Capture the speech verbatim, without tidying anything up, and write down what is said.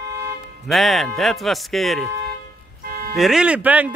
Man, that was scary. They really banged.